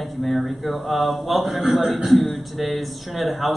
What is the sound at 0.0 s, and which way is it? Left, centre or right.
A man's voice, centre.